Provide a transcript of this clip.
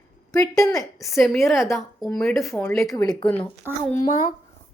പെട്ടെന്ന് സമീറ അതാ ഉമ്മയുടെ ഫോണിലേക്ക് വിളിക്കുന്നു. ആ ഉമ്മ.